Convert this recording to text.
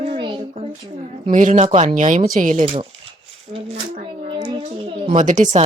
వేడుకొంచున్నాను. మీరు నాకు అన్యాయము చేయలేదు. మీరు నాకు అన్యాయం చేయలేదు. మొదటిసారి.